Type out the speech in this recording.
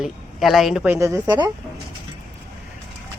ఎలా ఎండిపోయిందో చూసారా?